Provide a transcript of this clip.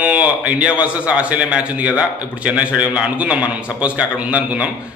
India versus Australia match ఉంది కదా ఇప్పుడు చెన్నై స్టేడియంలో అనుకుందాం మనం, సపోజ్కి అక్కడ ఉందనుకుందాం.